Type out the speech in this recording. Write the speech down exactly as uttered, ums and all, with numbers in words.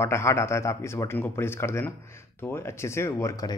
Water hard आता है तो आप इस बटन को प्रेस कर देना तो वो अच्छे से वर्क करेगा।